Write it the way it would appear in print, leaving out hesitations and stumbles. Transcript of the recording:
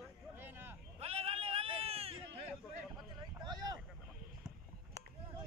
Dale, dale, dale.